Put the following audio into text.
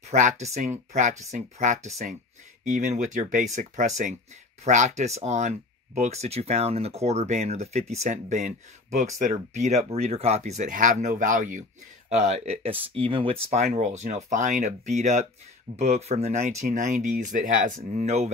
Practicing, practicing, practicing, even with your basic pressing. Practice on books that you found in the quarter bin or the 50-cent bin, books that are beat up reader copies that have no value. Even with spine rolls, you know, find a beat up book from the 1990s that has no